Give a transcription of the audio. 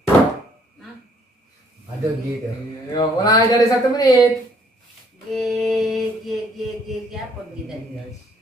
Hah? Ada G tu. Yo, mulai dari 1 menit. G, G, G, G, G, apa G tadi?